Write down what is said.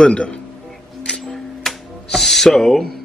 Splenda. So